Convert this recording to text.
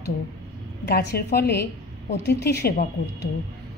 গাছের ফলে অতিথি সেবা করত।